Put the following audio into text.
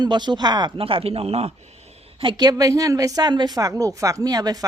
บ่สุภาพเนาะค่ะพี่น้องเนาะ ให้เก็บไว้เฮือนไว้ซาน ไว้ฝากลูกฝากเมีย ไว้ฝ